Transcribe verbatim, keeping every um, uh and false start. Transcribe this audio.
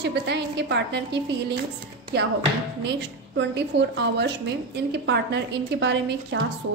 बताएं इनके पार्टनर की फीलिंग्स क्या होगी next twenty four hours में, इनके पार्टनर इनके बारे में क्या सोच।